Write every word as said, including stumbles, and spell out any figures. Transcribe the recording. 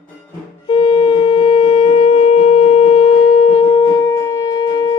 (no speech)